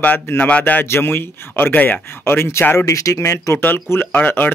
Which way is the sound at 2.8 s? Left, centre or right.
Left.